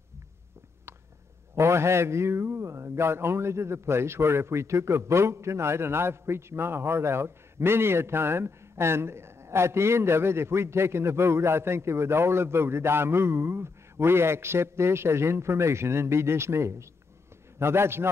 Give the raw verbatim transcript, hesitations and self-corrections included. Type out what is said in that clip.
Or have you got only to the place where if we took a vote tonight, and I've preached my heart out many a time, and at the end of it, if we'd taken the vote, I think they would all have voted, I move, we accept this as information and be dismissed. Now that's not